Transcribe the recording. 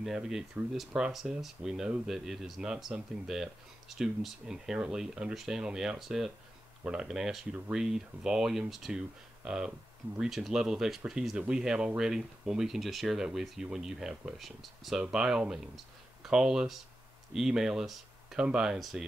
Navigate through this process. We know that it is not something that students inherently understand on the outset. We're not going to ask you to read volumes to reach a level of expertise that we have already when we can just share that with you when you have questions. So by all means, call us, email us, come by and see